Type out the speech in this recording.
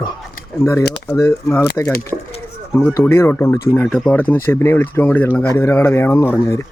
എന്താ പറയുക, അത് നാളത്തേക്കാക്കി. നമുക്ക് തൊടിയ റോട്ടുണ്ട് ചൂനായിട്ട്. അപ്പോൾ അവിടെ ചെന്ന് ഷെബിനെ വിളിച്ചിട്ട് അങ്ങോട്ട് ചെല്ലണം. കാര്യം ഒരാളെ വേണമെന്ന് പറഞ്ഞവർ.